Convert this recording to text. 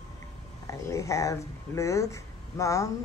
We have Luke, Mom,